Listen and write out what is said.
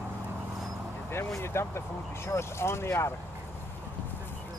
And then when you dump the food, be sure it's on the article.